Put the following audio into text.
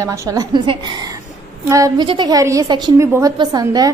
माशाल्लाह से। मुझे तो खैर ये सेक्शन भी बहुत पसंद है।